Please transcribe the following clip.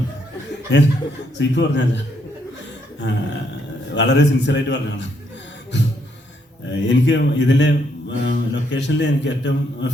Sweep പറഞ്ഞല്ല, വളരെ സിൻസിയറായിട്ട് പറഞ്ഞാണ്. എനിക്ക് ഇതിലെ ലൊക്കേഷനിൽ എനിക്ക് ഏറ്റവും